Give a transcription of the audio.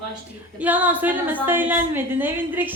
Açtı gittim. Yalan söyleme, Ama zahmet. eğlenmedin. Evin direkt.